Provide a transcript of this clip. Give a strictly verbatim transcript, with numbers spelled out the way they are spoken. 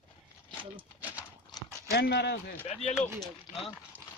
चलो। पेन मारा उसे। हाँ।